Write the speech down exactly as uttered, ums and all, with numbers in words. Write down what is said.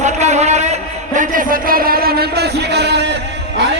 सत्कार होणार आहेत. त्यांचे सत्कार दादा नंतर स्वीकारणार आहेत. आणि.